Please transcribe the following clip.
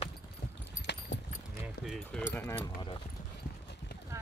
Ne tőle nem marad.